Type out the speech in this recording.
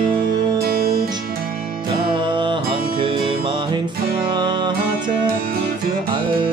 Danke, mein Vater, für all.